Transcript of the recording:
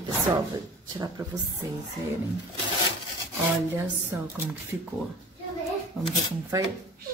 Pessoal, vou tirar pra vocês verem. Olha só como que ficou. Vamos ver como foi.